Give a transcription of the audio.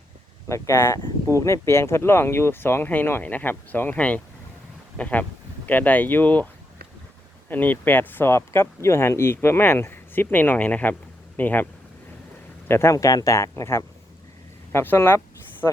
แล้วก็ปลูกในแปลงทดลองอยู่2ไร่หน่อยนะครับ2ไร่ นะครับก็ได้อยู่ อันนี้8สอบกับอยู่หันอีกประมาณ10หน่อยๆนะครับนี่ครับ จะทำการตากนะครับ ครับสำหรับ